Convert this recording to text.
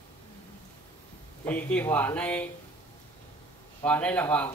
Thì cái hỏa này là hỏa.